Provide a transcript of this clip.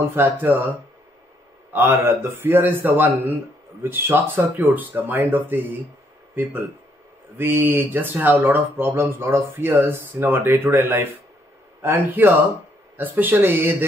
Factor, or the fear is the one which short circuits the mind of the people. We just have a lot of problems, lot of fears in our day-to-day life. And here, especially,